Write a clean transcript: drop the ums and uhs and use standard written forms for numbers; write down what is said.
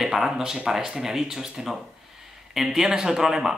Preparándose para este me ha dicho, este no. ¿Entiendes el problema?